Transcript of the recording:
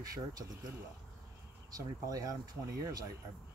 Shirts at the Goodwill. Somebody probably had them 20 years. I